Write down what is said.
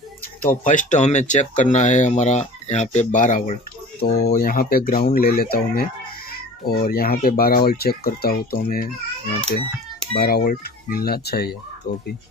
तो फर्स्ट हमें चेक करना है हमारा यहाँ पे 12 वोल्ट। तो यहाँ पे ग्राउंड ले लेता हूँ मैं और यहाँ पे 12 वोल्ट चेक करता हूँ, तो हमें यहाँ पे 12 वोल्ट मिलना चाहिए। तो अभी।